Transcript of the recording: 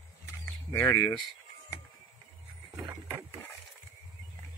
There it is.